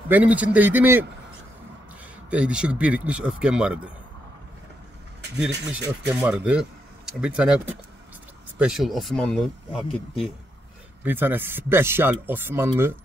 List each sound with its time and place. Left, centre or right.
0.1 s speech: centre
2.2 s speech: centre
5.4 s speech: centre
8.5 s speech: centre